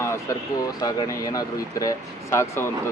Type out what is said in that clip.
ಸರಕು ಸಾಗಣೆ ಏನಾದರೂ ಇದ್ದರೆ ಸಾಗಿಸೋವಂಥದ್ದು.